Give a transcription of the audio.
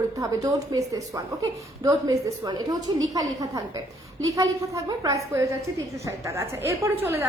নিতে হবে। Don't miss this one, okay? Don't miss this one. এটা হচ্ছে লিখা লিখা থাকবে, লিখা লিখা থাকবে। প্রাইস পড়ে যাচ্ছে 360 টাকা। আচ্ছা, এরপরে চলে।